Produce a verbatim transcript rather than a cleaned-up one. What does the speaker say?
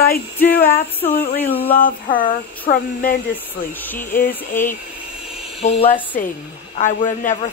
I do absolutely love her tremendously. She is a blessing. I would have never